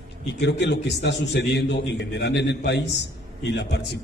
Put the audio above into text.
Y creo que lo que está sucediendo en general en el país y la participación.